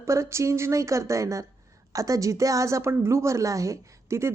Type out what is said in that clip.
परत चेंज नाही करता येणार. आता जिथे आज आपण ब्लू भरला आहे तिथे.